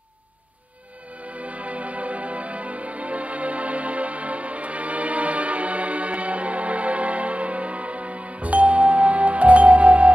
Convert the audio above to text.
(no speech)